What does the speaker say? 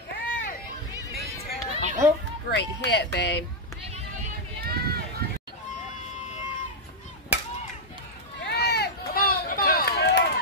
Oh. Great hit, babe. Come on, come on.